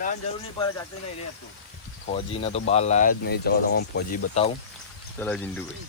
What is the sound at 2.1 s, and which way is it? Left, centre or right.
Speech, centre.